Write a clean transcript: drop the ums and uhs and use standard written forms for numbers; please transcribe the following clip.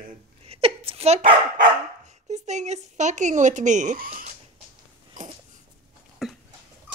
It's fucking. This thing is fucking with me.